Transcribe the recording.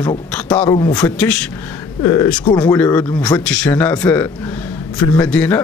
تختاروا المفتش، شكون هو اللي يعود المفتش هنا في المدينة.